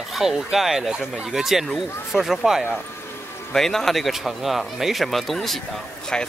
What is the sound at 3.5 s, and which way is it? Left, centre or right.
Speech, centre.